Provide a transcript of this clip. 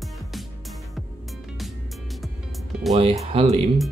Way Halim.